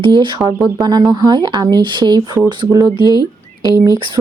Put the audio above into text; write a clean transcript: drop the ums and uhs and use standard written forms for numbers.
দিয়ে শরবত বানানো হয়। আমি সেই ফ্রুটসগুলো দিয়েই এই মিক্স।